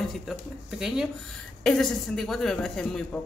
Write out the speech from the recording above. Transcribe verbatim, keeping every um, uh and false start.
Pequeño, es de sesenta y cuatro y me parece muy poco.